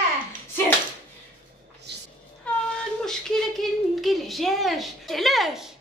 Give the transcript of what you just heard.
سير. المشكلة كاين العجاج. علاش؟